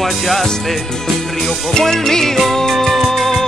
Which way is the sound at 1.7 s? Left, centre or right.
Centre.